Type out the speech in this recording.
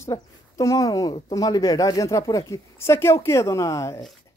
Tomar liberdade de entrar por aqui. Isso aqui é o que, dona?